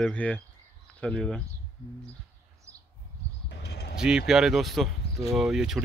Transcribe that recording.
Live here. Tell you that. जी प्यारे दोस्तों, तो ये छोटी।